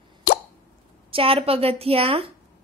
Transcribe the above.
ચાર પગથિયા.